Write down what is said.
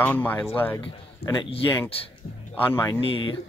Down my leg, and it yanked on my knee.